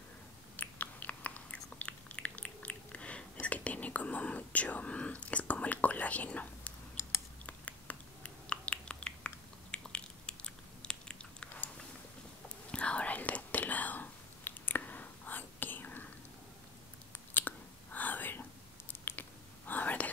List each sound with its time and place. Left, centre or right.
0.6 s biting: left
7.4 s a sound: left
12.7 s whispering: centre
17.3 s whispering: left